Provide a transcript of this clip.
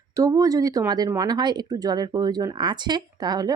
তবুও যদি তোমাদের মনে হয় একটু জলের প্রয়োজন আছে, তাহলে।